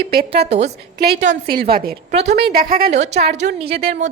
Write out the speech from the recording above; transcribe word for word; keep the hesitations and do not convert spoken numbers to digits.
Petratos, Cleiton সিলভাদের। প্রথমেই দেখা গেল চারজন নিজেদের মধ্যে।